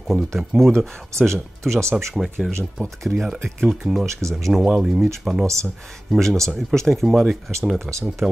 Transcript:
Quando o tempo muda, ou seja, tu já sabes como é que é, a gente pode criar aquilo que nós quisermos, não há limites para a nossa imaginação. E depois tem aqui o Mário, esta não interessa, é um.